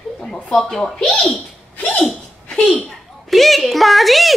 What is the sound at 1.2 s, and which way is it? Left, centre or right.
Speech, centre.